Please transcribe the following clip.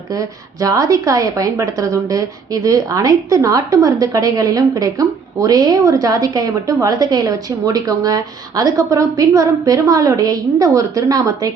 ஜாதிக்காயை பயன்படுத்துறது உண்டு. இது அனைத்து நாட்டு மருந்து கடைகளிலும் கிடைக்கும். ஒரே ஒரு ஜாதிக்காயை மட்டும் வலது கையில் வச்சு மூடிக்கோங்க. அதுக்கப்புறம் பின்வரும் பெருமாளுடைய இந்த ஒரு திருநாமத்தை